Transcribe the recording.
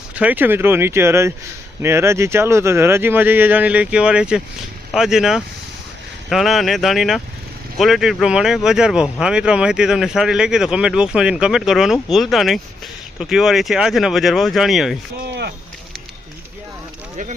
થઈ છે મિત્રો. નીચે હરાજી ને હરાજી ચાલુ, તો હરાજીમાં જઈએ, જાણી લઈએ કેવા રહે છે આજના ધાણા અને ધાણીના ક્વોલિટી પ્રમાણે બજાર ભાવ. હા મિત્રો, માહિતી તમને સારી લાગી તો કમેન્ટ બોક્સમાં જઈને કમેન્ટ કરવાનું ભૂલતા નહીં. તો કેવા રહે છે આજના બજાર ભાવ, જાણી આવી.